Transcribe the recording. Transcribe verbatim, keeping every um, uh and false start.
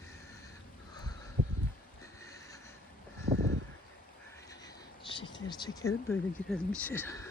Çiçekleri çekelim, böyle girelim içeri.